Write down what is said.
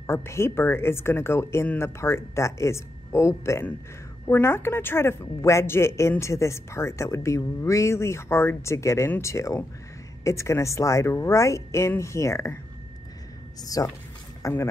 Our paper is gonna go in the part that is open. We're not gonna try to wedge it into this part that would be really hard to get into. It's gonna slide right in here. So I'm gonna